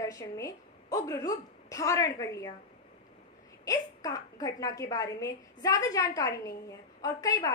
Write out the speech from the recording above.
दर्शन में उग्र रूप धारण कर लिया। इस घटना के बारे में ज़्यादा जानकारी नहीं है और कई बार।